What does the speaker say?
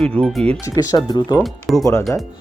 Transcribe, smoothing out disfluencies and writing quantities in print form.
রোগীর চিকিৎসা দ্রুত শুরু করা যায়।